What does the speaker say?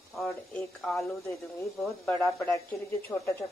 और एक आलू दे दूंगी, बहुत बड़ा बड़ा। एक्चुअली जो छोटा छोटा।